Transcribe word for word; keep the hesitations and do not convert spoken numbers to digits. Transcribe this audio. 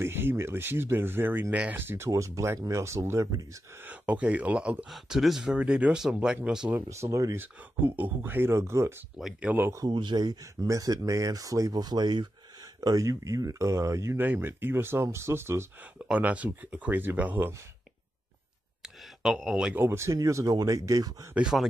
Vehemently. She's been very nasty towards black male celebrities. Okay, a lot, to this very day, there are some black male cele- celebrities who who hate her guts, like L L Cool J, Method Man, Flavor Flav, uh, you you uh you name it. Even some sisters are not too crazy about her. Uh, uh, like over ten years ago, when they gave, they finally